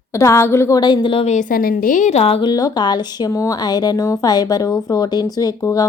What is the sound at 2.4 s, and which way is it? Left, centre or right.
Speech, left.